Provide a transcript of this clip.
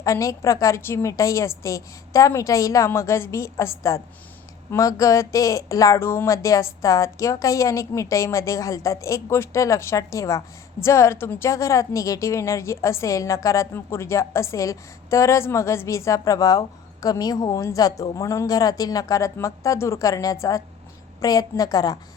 अनेक प्रकारची मिठाई असते, त्या मिठाईला मगजबी असतात. मग ते लाडूमध्ये असतात किंवा काही अनेक मिठाईमध्ये घालतात. एक गोष्ट लक्षात ठेवा, जर तुमच्या घरात निगेटिव्ह एनर्जी असेल, नकारात्मक ऊर्जा असेल तरच मगजबीचा प्रभाव कमी होऊन जातो. म्हणून घरातील नकारात्मकता दूर करण्याचा प्रयत्न करा.